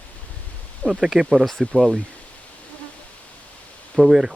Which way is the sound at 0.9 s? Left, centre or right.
Right.